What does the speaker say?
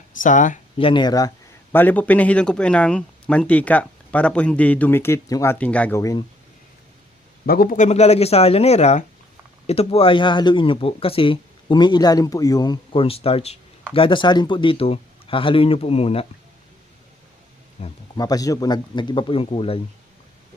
Sa llanera. Bale po, pinahilan ko po yan ng mantika para po hindi dumikit yung ating gagawin. Bago po kayo maglalagay sa llanera, ito po ay hahaluin nyo po kasi umiilalim po yung cornstarch. Gadasalin po dito, hahaluin nyo po muna. Yan po. Kung mapansin nyo po, nag-iba po yung kulay.